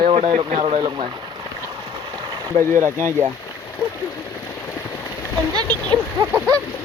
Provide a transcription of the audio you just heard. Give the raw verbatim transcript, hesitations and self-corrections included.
એવો ડાયલોગ ને સારો ડાયલોગ માં. ભાઈ જોયેલા ક્યાં ગયા? એમ તો ટીકી.